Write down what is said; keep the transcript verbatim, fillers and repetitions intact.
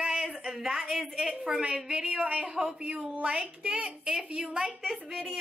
Guys, that is it for my video. I hope you liked it. If you liked this video,